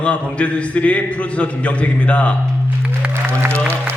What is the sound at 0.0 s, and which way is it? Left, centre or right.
A man's voice, left.